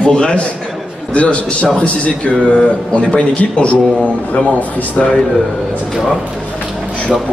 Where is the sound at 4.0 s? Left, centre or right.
Left.